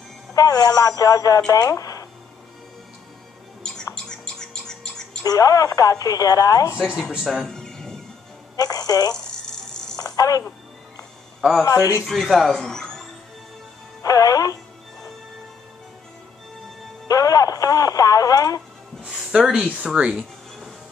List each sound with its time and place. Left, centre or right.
0.3 s speech: left
3.9 s a sound: centre
5.2 s speech: left
7.1 s speech: centre
7.4 s a sound: centre
8.5 s speech: left
10.1 s speech: left
11.6 s speech: left
12.1 s speech: centre
14.0 s music: left
17.1 s radio: left
19.0 s speech: centre
20.2 s a sound: centre